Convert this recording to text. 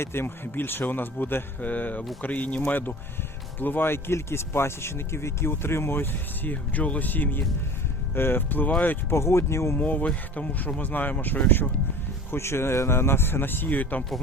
Тим більше у нас буде в Україні меду. Впливає кількість пасічників, які утримують ці бджолосім'ї, впливають погодні умови, тому що ми знаємо, що якщо хоч нас насіють там.